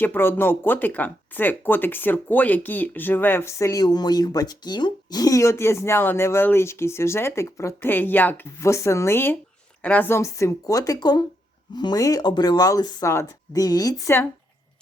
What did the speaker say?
Ще про одного котика. Це котик Сірко, який живе в селі у моїх батьків. І от я зняла невеличкий сюжетик про те, як восени разом з цим котиком ми обривали сад. Дивіться.